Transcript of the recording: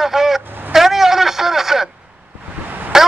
Road, any other citizen.